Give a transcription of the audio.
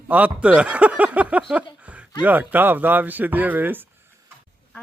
Attı. Yok tamam, daha bir şey diyemeyiz.